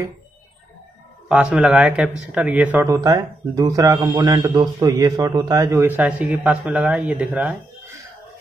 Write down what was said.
पास में लगाया कैपेसिटर, ये शॉर्ट होता है। दूसरा कंपोनेंट दोस्तों ये शॉर्ट होता है जो इस आईसी के पास में लगा है, ये दिख रहा है।